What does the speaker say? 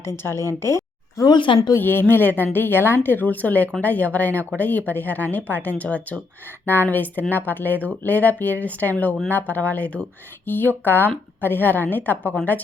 పాటించాలి అంటే రూల్స్ అంటూ ఏమీ లేదండి. ఎలాంటి రూల్స్ లేకుండా ఎవరైనా కూడా ఈ పరిహారాన్ని పాటించవచ్చు. నాన్ వెజ్ తిన్నా పర్లేదు, లేదా పీరియడ్స్ టైంలో ఉన్నా పర్వాలేదు. ఈ యొక్క పరిహారాన్ని తప్పకుండా.